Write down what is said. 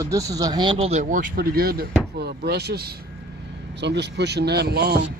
This is a handle that works pretty good for our brushes. So I'm just pushing that along.